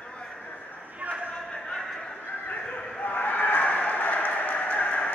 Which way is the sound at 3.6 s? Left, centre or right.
Left.